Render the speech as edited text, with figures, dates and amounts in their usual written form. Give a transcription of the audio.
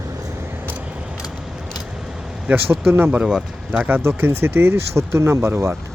এটা 70 নম্বর ওয়ার্ড, ঢাকা দক্ষিণ সিটির 70 নম্বর ওয়ার্ড।